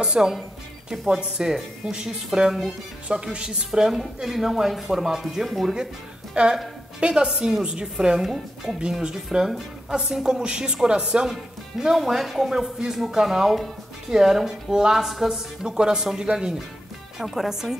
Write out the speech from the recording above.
Que pode ser um X-frango, só que o X-frango ele não é em formato de hambúrguer, é pedacinhos de frango, cubinhos de frango, assim como o X-coração não é como eu fiz no canal, que eram lascas do coração de galinha. É um coração.